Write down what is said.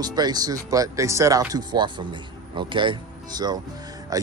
Spaces, but they set out too far from me, okay? So I